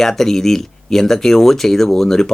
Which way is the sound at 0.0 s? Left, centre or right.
Centre.